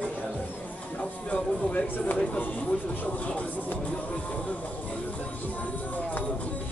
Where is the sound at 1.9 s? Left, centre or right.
Left.